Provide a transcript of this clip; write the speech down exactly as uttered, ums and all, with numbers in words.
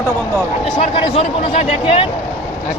বন্ধ হবে। আপনি সরকারি জরিপ অনুযায়ী দেখেন।